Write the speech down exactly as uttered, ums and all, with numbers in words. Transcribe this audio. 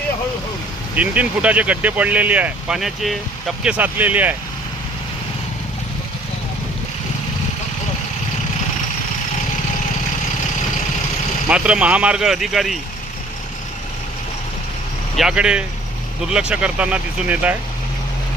तीन तीन फुटाचे गड्डे पडलेले आहे, पाण्याचे टपके साचलेले आहे. मात्र महामार्ग अधिकारी याकडे दुर्लक्ष करताना दिसून येत आहे.